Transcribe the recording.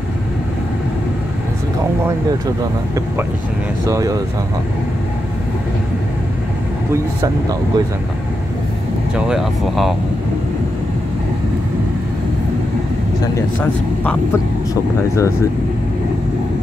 我是刚刚列车长呢，110年12月23号，龟山岛，龟山岛，教会阿福号，3点38分所拍摄是。